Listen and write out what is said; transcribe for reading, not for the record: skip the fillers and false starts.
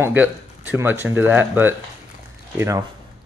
Won't get too much into that, but you know.